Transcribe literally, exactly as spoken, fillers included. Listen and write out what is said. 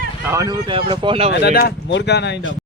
ખાવાનું તો આપણે ફોન આવે. દાદા, મુર્ગાના ઈંડા.